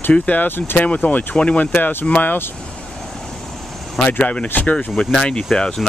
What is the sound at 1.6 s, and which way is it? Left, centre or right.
Speech, left.